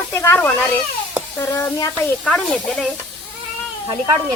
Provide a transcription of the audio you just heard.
ते गार होणार आहे. तर मी आता हे काढून घेतलेलं आहे, खाली काढून.